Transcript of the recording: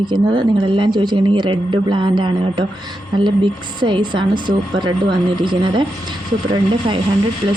നിങ്ങളെല്ലാം ചോദിച്ചിട്ടുണ്ടെങ്കിൽ red plant ആണ് കേട്ടോ. നല്ല ബിഗ് സൈസാണ് സൂപ്പർ റെഡ് വന്നിരിക്കുന്നത്. Super റെഡിന്റെ 500 plus.